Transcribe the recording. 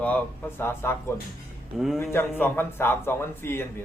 ภาษาสากล คือจั่ง 2003 2004 จั่งซี้